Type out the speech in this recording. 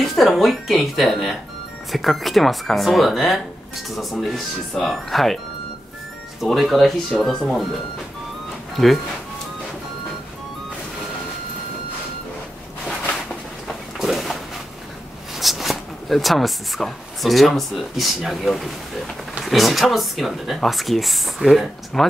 できたらもう一軒行きたいよね。せっかく来てますからね。そうだね。ちょっとさ、そんでヒッシーさ、はい。ちょっと俺からヒッシー渡すもんだよ。え？これ。チャムスですか？そう、チャムスヒッシーにあげようと思って。ヒッシーチャムス好きなんだよね。あ、好きです。え、マ